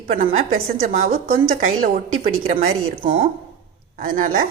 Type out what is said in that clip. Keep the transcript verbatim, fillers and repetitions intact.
இப்போ நம்ம பிசைஞ்ச மாவு கொஞ்சம் கையில் ஒட்டி பிடிக்கிற மாதிரி இருக்கும். அதனால்.